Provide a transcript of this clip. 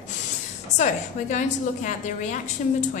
So we're going to look at the reaction between